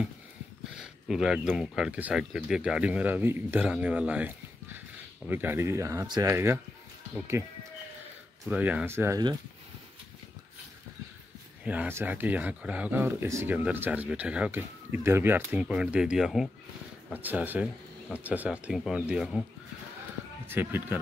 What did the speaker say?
पूरा एकदम उखाड़ के साइड कर दिया। गाड़ी मेरा अभी इधर आने वाला है, अभी गाड़ी यहाँ से आएगा। ओके, पूरा यहाँ से आएगा, यहाँ से आके यहाँ खड़ा होगा और एसी के अंदर चार्ज बैठेगा। ओके, इधर भी अर्थिंग पॉइंट दे दिया हूँ, अच्छा से अर्थिंग पॉइंट दिया हूँ, 6 फीट का।